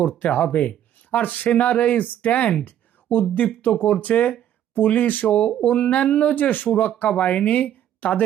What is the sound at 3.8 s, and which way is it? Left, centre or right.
Speech, left.